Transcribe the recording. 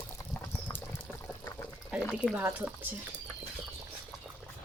আর এদিকে ভাত হচ্ছে।